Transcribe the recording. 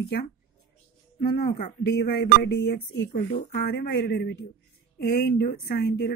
ഒന്ന് നോക്കാം. Dy by dx equal to ആദ്യം വൈയുടെ derivative A into sine ടിയുടെ.